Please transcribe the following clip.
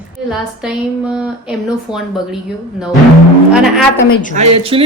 Last time એમનો phone બગડી ગયો નવો. અને આ તમે જુઓ. આ એકચ્યુઅલી.